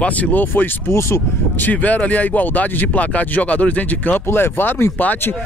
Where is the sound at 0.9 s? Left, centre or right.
Left.